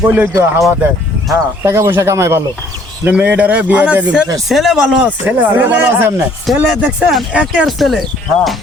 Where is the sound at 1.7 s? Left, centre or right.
Right.